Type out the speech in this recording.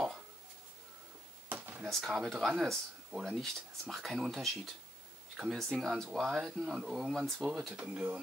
Auch. Wenn das Kabel dran ist oder nicht, es macht keinen Unterschied. Ich kann mir das Ding ans Ohr halten und irgendwann zwirbelt es im Gehirn.